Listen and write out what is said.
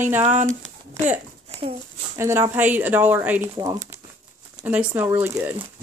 Quit. And then I paid $1.80 for them. And they smell really good.